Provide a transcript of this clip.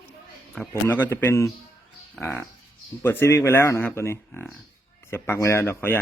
ครับผมแล้วก็จะเป็น ผมเปิดซีวิกไปแล้วนะครับตัวนี้ เสียบปลั๊กไว้แล้วเดี๋ยวขออนุญาต